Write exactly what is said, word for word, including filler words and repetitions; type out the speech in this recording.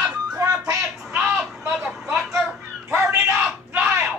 SquarePants off, motherfucker! Turn it off now!